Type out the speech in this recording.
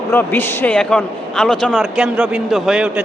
বিশ্বে এখন আলোচনার কেন্দ্রবিন্দু হয়ে উঠেছে।